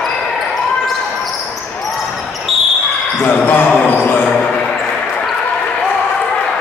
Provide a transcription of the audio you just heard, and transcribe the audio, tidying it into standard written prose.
Got a foul on the play.